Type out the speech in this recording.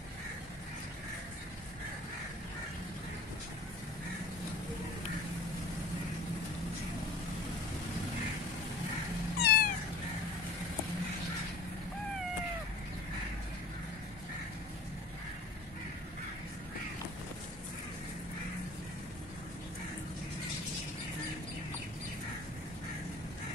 (no speech)